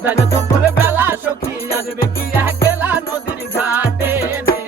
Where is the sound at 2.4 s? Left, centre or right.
Centre.